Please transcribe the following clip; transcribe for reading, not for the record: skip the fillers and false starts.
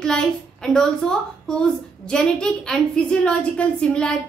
Life and also whose genetic and physiological similarity.